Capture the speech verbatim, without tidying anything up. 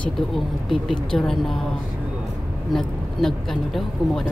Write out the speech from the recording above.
Doong pipicture na nag, nag ano daw, kumuha daw.